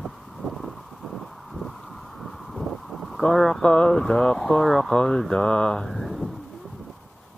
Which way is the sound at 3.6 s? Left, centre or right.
Centre.